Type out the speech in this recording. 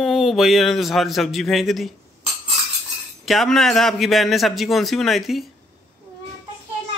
ओ भैया ने तो सारी सब्जी फेंक दी। क्या बनाया था आपकी बहन ने? सब्जी कौन सी बनाई थी?